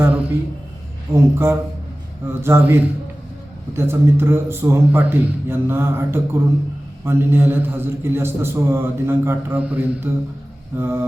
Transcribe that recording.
आरोपी ओंकार जावीर व त्याचा मित्र सोहम पाटील यांना अटक करून माननीय न्यायालयात हजर केले असता दिनांक 18पर्यंत.